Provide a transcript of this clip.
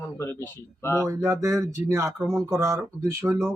করে বেশি? মহিলাদের জিনে আক্রমণ করার উদ্দেশ্য হইল।